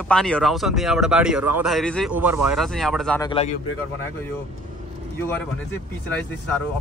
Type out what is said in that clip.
पानीहरू आउँछ नि त यहाँबाट, बाढीहरू आउँदाखेरि चाहिँ ओभर भएर चाहिँ यहाँबाट जानको लागि यो ब्रेकर बनाएको। यो गऱ्यो भने चाहिँ पिचलाई त्यति साह्रो।